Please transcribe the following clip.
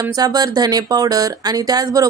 चमचाभर धने पावडर आणि त्याचबरोबर.